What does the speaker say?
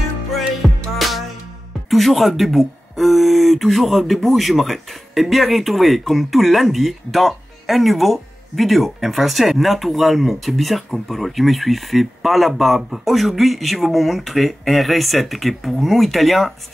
Toujours debout. Toujours debout, je m'arrête. Et bien retrouvé comme tout lundi dans un nouveau vidéo. En français, naturellement. C'est bizarre comme parole. Je me suis fait pas la barbe. Aujourd'hui, je vais vous montrer une recette qui pour nous Italiens,